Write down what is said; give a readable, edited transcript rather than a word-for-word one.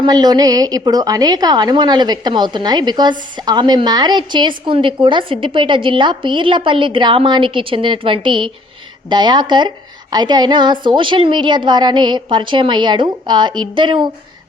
క్రమంలోనే ఇప్పుడు అనేక అనుమానాలు వ్యక్తం అవుతున్నాయి. Because ఆమె మ్యారేజ్ చేసుకుంది కూడా సిద్దిపేట జిల్లా పీర్లపల్లి గ్రామానికి చెందినటువంటి దయాకర్. అయితే ఆయన సోషల్ మీడియా ద్వారానే పరిచయం అయ్యాడు. ఇద్దరు